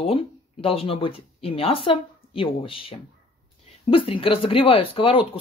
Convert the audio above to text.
Должно быть и мясо, и овощи. Быстренько разогреваю сковородку.